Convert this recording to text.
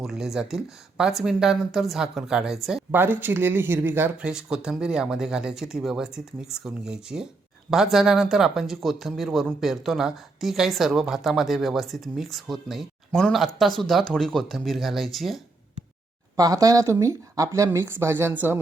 मुरले जातील. 5 मिनिटांनंतर झाकण काढायचं आहे. बारीक चिरलेली हिरवीगार फ्रेश कोथिंबीर यामध्ये घालायची, ती व्यवस्थित मिक्स करून घ्यायची आहे. भात झाल्यानंतर आपण जी कोथिंबीर वरून पेरतो ना, ती काही सर्व भातामध्ये व्यवस्थित मिक्स होत नाही, म्हणून आत्तासुद्धा थोडी कोथिंबीर घालायची आहे. पाहताय ना तुम्ही आपल्या मिक्स भाज्यांचं.